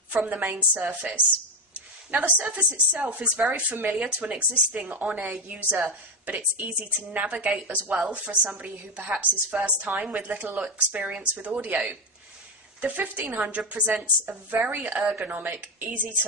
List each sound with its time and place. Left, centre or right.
0.1 s speech: right